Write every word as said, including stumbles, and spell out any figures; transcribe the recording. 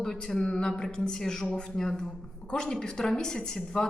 Будуть наприкінці жовтня, кожні півтора місяці два.